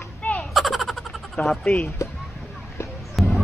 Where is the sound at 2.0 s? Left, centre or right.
Left.